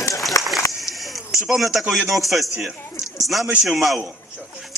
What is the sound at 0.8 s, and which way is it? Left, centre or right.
Speech, centre.